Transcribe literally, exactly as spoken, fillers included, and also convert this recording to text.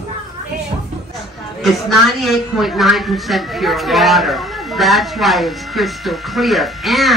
It's ninety-eight point nine percent pure water. That's why it's crystal clear. And